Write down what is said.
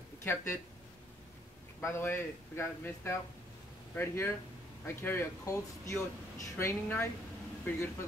Kept it. By the way, I got missed out. Right here, I carry a Cold Steel training knife. Pretty good for